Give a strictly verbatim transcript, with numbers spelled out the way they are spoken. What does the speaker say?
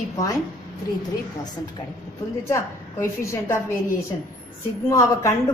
Point three three percent கிடைக்குது. புரிஞ்சுச்சா? Coefficient of variation சிக்மாவை கண்டு.